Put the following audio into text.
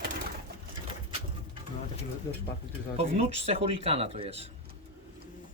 No, takim do przypadku. Po wnuczce Hurricana to jest.